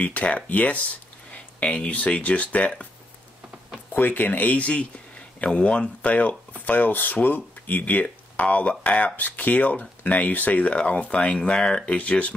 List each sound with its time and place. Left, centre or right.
0.0 s speech: left
3.9 s speech: left